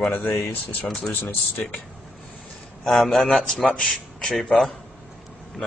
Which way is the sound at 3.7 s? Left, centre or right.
Left.